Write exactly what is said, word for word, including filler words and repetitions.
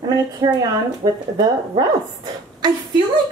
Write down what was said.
I'm gonna carry on with the rest. I feel like